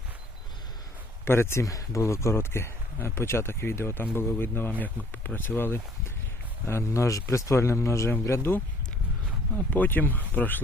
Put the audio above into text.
Перед цим було коротке початок відео, там було видно вам, як ми попрацювали приствольним ножем в ряду, а потім пройшли.